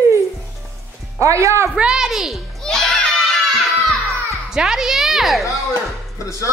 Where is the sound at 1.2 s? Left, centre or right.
Right.